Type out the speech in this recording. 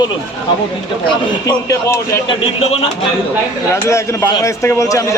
বলুন। তিনটে পরোটা, একটা ডিম দেবো না? রাজুদা একজন বাংলাদেশ থেকে বলছে আমি।